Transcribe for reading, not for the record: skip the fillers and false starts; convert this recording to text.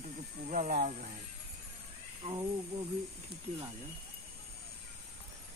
तो पूरा लाल रहे और वो भी ठीक लागे।